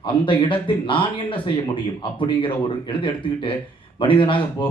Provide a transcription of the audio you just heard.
அந்த இடத்தில் நான் என்ன செய்ய முடியும் அப்படிங்கிற ஒரு இடத்தை எடுத்துக்கிட்டு மனிதனாக.